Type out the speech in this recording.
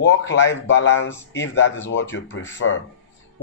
Work-life balance, if that is what you prefer.